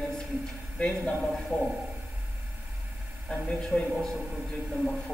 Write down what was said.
Nicely. There is number 4. And make sure you also project number 4.